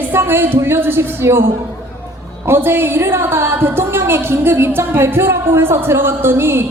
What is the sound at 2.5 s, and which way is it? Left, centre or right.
A woman's voice, right.